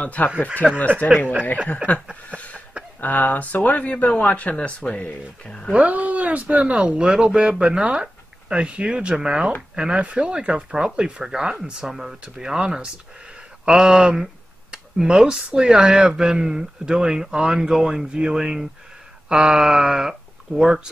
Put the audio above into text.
On top 15 list anyway. So what have you been watching this week? Well, there's been a little bit, but not a huge amount, and I feel like I've probably forgotten some of it, to be honest. Mostly I have been doing ongoing viewing. Worked.